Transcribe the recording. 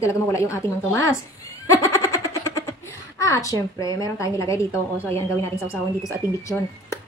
Talaga mawala yung ating Mang Tomas. At syempre, meron tayong nilagay dito. O, so ayan, gawin natin sausawan dito sa ating lechon.